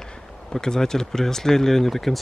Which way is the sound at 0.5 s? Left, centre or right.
Centre.